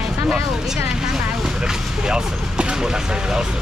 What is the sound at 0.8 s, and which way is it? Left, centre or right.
Speech, centre.